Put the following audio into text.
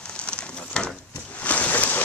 I'm gonna try to.